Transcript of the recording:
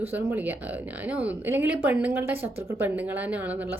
ജ്യൂസറും പൊളിക്കുക. ഞാൻ അല്ലെങ്കിൽ പെണ്ണുങ്ങളുടെ ശത്രുക്കൾ പെണ്ണുങ്ങൾ തന്നെയാണെന്നുള്ള.